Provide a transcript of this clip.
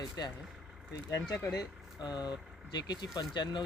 इथे आहे, तर यांच्याकडे जेकेची 95.